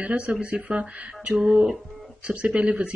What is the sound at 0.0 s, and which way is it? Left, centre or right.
Speech, right.